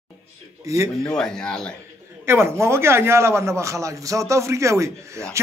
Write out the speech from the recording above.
Ee. Monne wa nyala. E bana ngwago ke a nyala banna ba kgalajwe South Africa we.